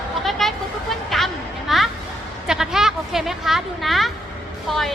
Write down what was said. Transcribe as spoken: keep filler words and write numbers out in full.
พอใกล้ๆปุ๊บเพื่อนๆกำเห็นไหมจะกระแทกโอเคไหมคะดูนะ ปล่อย